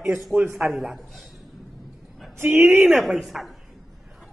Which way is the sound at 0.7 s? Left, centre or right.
Centre.